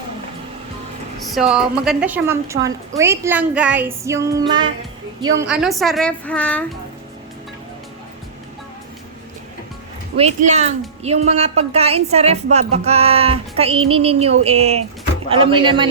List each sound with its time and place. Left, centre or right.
1.3 s a woman's voice: centre
10.2 s music: right
15.3 s a woman's voice: centre